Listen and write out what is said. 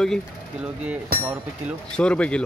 Kilo के 100 रुपये kilo. 100 रुपये किलो।